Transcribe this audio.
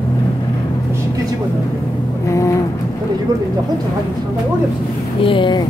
쉽게 집어넣는 거예요. 근데 이걸 이제 혼자 가지고 상당히 어렵습니다. 예.